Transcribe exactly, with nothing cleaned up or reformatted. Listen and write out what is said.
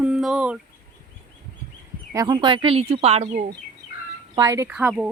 সুন্দর। এখন কয়েকটা লিচু পারবো, বাইরে খাবো।